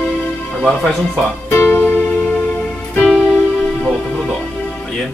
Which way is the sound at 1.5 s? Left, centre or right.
Left.